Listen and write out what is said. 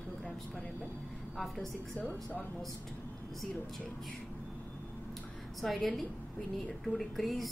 Micrograms per ml. After 6 hours, almost zero change. So ideally, we need to decrease